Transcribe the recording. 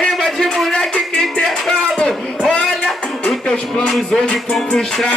Rima de moleque que intercalo. Olha, os teus planos hoje vão frustrar.